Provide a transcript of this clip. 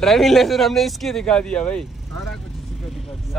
Driving licence हमने इसकी दिखा दिया भाई, सारा कुछ इसी का दिखा दिया।